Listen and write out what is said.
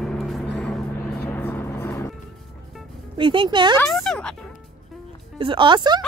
What do you think, Max? Is it awesome?